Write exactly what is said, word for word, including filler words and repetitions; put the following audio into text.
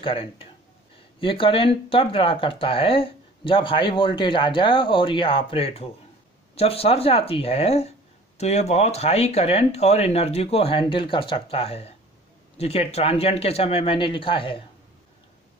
Current. ये current तब draw करता है जब हाई वोल्टेज आ जाए और ये ऑपरेट हो। जब सर्ज आती है तो ये बहुत हाई करंट और एनर्जी को हैंडल कर सकता है। देखिए ट्रांजिएंट के समय मैंने लिखा है।